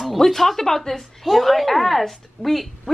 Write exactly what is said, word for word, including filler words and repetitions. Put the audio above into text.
We talked about this. Who? And I asked. We we.